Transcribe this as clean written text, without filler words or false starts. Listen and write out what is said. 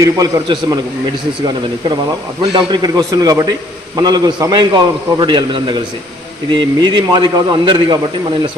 రూపాయలు ఖర్చు వస్తే మనకు మెడిసిన్స్ కానీ అవన్నీ. ఇక్కడ మన అటువంటి డాక్టర్ ఇక్కడికి వస్తుంది కాబట్టి మనకు సమయం కోఆపరేట్ చేయాలి మీరందరూ కలిసి. ఇది మీది మాది కాదు, అందరిది కాబట్టి మన ఇలా.